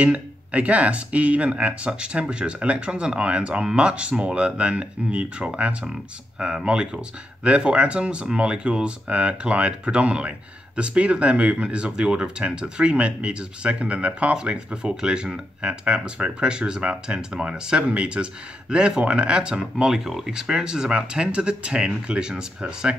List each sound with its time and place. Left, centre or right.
0.0 s speech: right